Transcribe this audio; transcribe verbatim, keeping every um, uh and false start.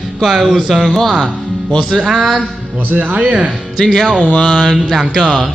怪物神话，我是安安，我是阿月。今天我们两个。